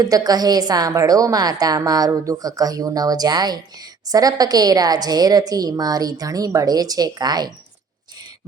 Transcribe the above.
કહે સાંભળો માતા, મારું દુઃખ કહ્યું નવ જાય. સરપ કેરા ઝેરથી મારી ધણી બળે છે કાય.